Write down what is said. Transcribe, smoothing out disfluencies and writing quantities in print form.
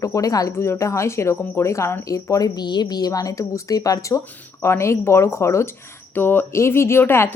করে কালী পুজোটা হয় সেরকম করে, কারণ এরপরে বিয়ে, বিয়ে মানে তো বুঝতেই পারছো অনেক বড় খরচ। তো এই ভিডিওটা এত।